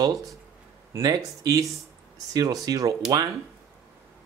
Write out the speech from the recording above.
Next is 001.